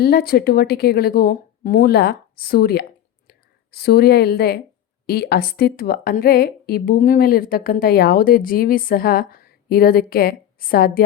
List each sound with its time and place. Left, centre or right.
0.0 s a woman's voice: left